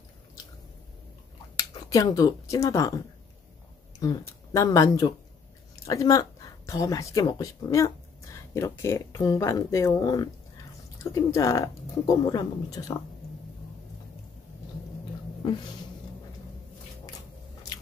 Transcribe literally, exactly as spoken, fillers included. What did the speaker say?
숙향도 진하다. 음, 난 만족. 하지만 더 맛있게 먹고 싶으면 이렇게 동반되어 온 흑임자 콩고물을 한번 묻혀서. 음.